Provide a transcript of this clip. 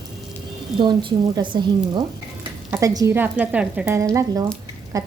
2 चिमूट असं हिंग. आता जिरं आपलं तडतडायला लागलं का.